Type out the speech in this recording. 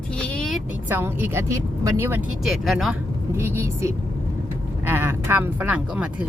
ทิตย์อีกอาทิตย์ วันนี้วันที่7แล้วเนาะวันที่20ค่ำฝรั่งก็มาถึง